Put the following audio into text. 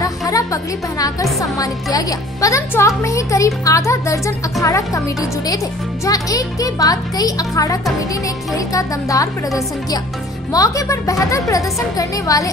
हरा पगड़ी पहनाकर सम्मानित किया गया। पदम चौक में ही करीब आधा दर्जन अखाड़ा कमेटी जुटे थे, जहां एक के बाद कई अखाड़ा कमेटी ने खेल का दमदार प्रदर्शन किया। मौके पर बेहतर प्रदर्शन करने वाले।